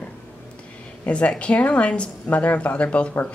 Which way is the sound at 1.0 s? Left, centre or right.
Left.